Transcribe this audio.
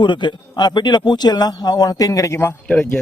இருக்கு. ஆனா பெட்டியில பூச்சி இல்லைன்னா உனக்கு தேன் கிடைக்குமா? கிடைக்காது.